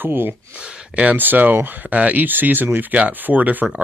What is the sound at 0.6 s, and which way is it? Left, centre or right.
Speech, centre.